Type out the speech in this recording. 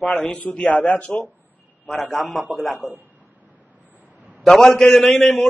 અહીં સુધી આવ્યા છો, મારા ગામમાં પગલા કરો. ધવલ કે નહીં નહીં.